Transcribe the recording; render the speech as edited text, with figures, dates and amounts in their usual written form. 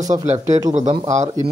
Of left atrial rhythm are in.